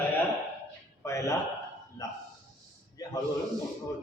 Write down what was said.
तयार व्हायला लागतं, म्हणजे हळूहळू मोठं होत.